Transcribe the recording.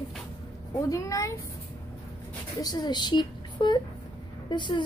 Folding knife. This is a sheep foot. This is